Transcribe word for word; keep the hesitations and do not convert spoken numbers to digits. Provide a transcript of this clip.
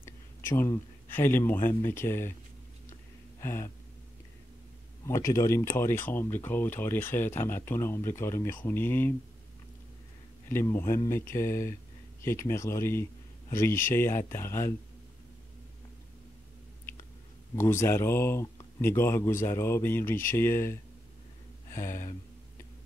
چون خیلی مهمه که ما که داریم تاریخ آمریکا و تاریخ تمدن آمریکا رو می‌خونیم، خیلی مهمه که یک مقداری ریشه، حداقل گذرا، نگاه گذرا به این ریشه.